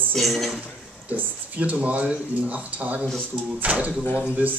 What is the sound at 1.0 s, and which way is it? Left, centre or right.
Speech, right.